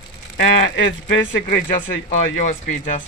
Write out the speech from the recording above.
And it's basically just a USB disk.